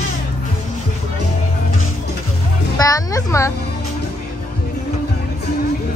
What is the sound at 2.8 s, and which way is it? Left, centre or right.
Speech, centre.